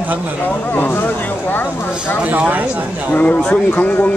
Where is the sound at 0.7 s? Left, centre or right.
Left.